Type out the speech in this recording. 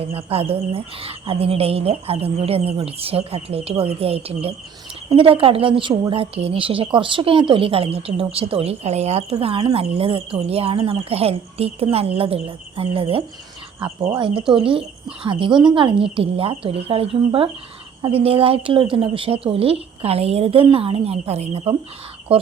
അപ്പോൾ അതൊന്ന് അതിനിടയിൽ അതും കൂടി ഒന്ന് കുടിച്ച് കട്ട്ലേറ്റ് പകുതിയായിട്ടുണ്ട്. എന്നിട്ട് ആ കടലൊന്ന് ചൂടാക്കിയതിന് ശേഷം കുറച്ചൊക്കെ ഞാൻ തൊലി കളഞ്ഞിട്ടുണ്ട്. പക്ഷെ തൊലി കളയാത്തതാണ് നല്ലത്. തൊലിയാണ് നമുക്ക് ഹെൽത്തിക്ക് നല്ലത്. അപ്പോൾ അതിന്റെ തൊലി അധികമൊന്നും കളഞ്ഞിട്ടില്ല. തൊലി കളയുമ്പോൾ അതിന്റേതായിട്ടുള്ളൊരിതുണ്ട്. പക്ഷേ തൊലി കളയരുതെന്നാണ് ഞാൻ പറയുന്നത്. അപ്പം.